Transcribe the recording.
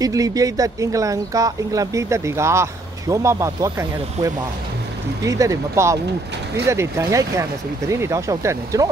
အီတလီပရိသတ်အင်္ဂလန်ပရိသတ်တွေကရောမမှာသွားကန်ရတဲ့ပွဲမှာဒီပရိသတ်တွေမပါဘူး၊ပရိသတ်တွေဒဏ်ရိုက်ခံရမယ်ဆိုပြီးသတင်းတွေတောက်လျှောက်တက်နေကျွန်တော်။